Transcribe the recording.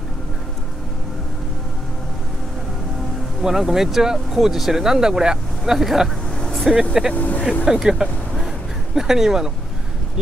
うわ、なんかめっちゃ工事してる。なんだこれ。なんか冷て。なんか何今の。